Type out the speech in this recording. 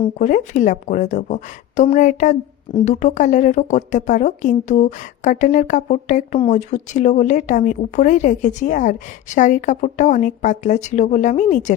করে fill up করে দেবো। তোমরা এটা দুটো কালারেরও করতে পারো, কিন্তু কাটনের কাপড়টা একটু মজবুত ছিল বলে এটা আমি উপরেই রেখেছি, আর শাড়ির কাপড়টা অনেক পাতলা ছিল বলে আমি নিচে।